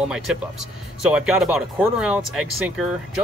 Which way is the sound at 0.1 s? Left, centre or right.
Centre.